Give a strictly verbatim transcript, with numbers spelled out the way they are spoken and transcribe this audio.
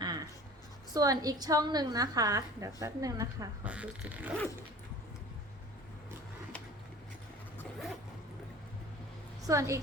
อ่า ส่วนอีกช่องหนึ่งนะคะ เดี๋ยวแป๊บหนึ่งนะคะ ขอดูจุดก่อน ส่วนอีก